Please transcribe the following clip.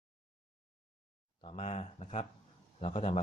ต่อมานะครับ เราก็จะมา